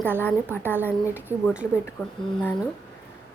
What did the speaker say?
అలానే పటాలన్నిటికీ బొట్లు పెట్టుకుంటున్నాను.